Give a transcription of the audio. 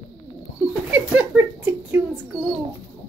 Look at that ridiculous globe.